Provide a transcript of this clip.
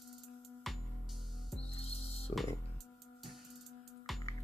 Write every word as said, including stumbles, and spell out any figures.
So.